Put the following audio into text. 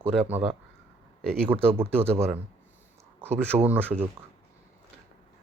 করে আপনারা করতে ভর্তি হতে পারেন। খুবই সুবর্ণ সুযোগ।